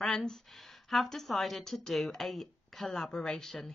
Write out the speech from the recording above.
Friends have decided to do a collaboration.